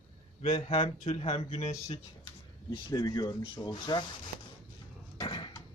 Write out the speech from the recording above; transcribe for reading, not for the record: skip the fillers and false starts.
Ve hem tül hem güneşlik işlevi görmüş olacak.